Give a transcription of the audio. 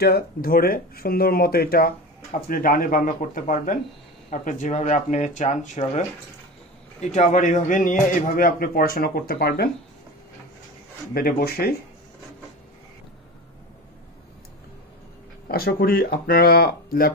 এটা ধরে সুন্দর মতো এটা আপনি ডানে বামে করতে পারবেন, আপনি যেভাবে আপনি চান সেভাবে। এটা আবার এভাবে নিয়ে এভাবে আপনি পড়াশোনা করতে পারবেন বেডে বসেই। আশা করি আপনারা।